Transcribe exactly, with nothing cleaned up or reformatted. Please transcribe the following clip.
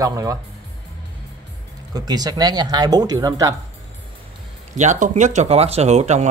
Công này quá, cực kỳ sắc nét nha, hai mươi bốn triệu năm trăm, giá tốt nhất cho các bác sở hữu trong.